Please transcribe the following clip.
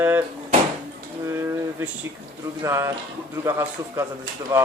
Wyścig, druga halszówka zadecydowała.